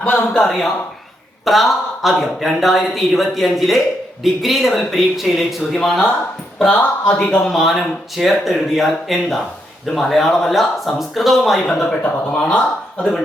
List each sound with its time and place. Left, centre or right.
0.0 s speech: centre
0.3 s speech: centre
6.7 s speech: left
7.3 s speech: centre
13.0 s speech: centre